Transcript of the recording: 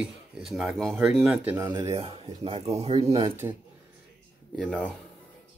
It's not gonna hurt nothing under there. It's not gonna hurt nothing, you know.